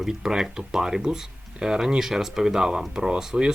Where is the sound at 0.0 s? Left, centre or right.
Centre.